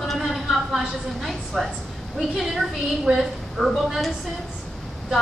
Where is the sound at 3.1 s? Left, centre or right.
Centre.